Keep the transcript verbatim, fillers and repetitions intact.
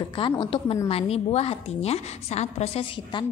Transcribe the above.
Untuk menemani buah hatinya saat proses khitan.